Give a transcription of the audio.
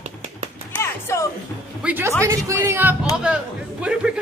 Yeah, so we just finished cleaning up all the.